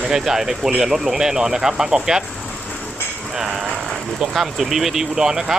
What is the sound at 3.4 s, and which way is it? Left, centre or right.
Speech, centre.